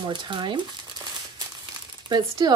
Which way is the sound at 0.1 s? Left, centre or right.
Centre.